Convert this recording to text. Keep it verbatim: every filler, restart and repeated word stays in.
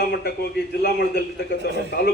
ಮಟ್ಟಕ್ಕೆ ಹೋಗಿ, ಜಿಲ್ಲಾ ಮಟ್ಟದಲ್ಲಿರ್ತಕ್ಕಂಥ ತಾಲೂಕು.